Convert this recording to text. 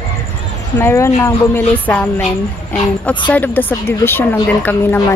Mayroon nang bumili sa amin. And outside of the subdivision lang din kami naman.